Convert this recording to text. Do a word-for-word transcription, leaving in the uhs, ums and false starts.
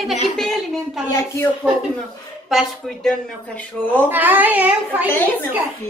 Aqui bem alimentado. E aqui eu como, passo cuidando do meu cachorro. Ah, é, o Faísca.